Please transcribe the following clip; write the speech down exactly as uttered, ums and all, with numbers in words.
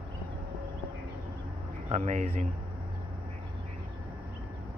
Amazing.